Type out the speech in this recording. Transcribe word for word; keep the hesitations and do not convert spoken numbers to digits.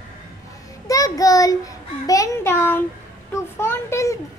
The girl bent down to fondle.